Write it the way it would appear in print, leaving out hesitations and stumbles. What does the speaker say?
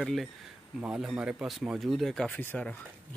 कर ले, माल हमारे पास मौजूद है काफ़ी सारा।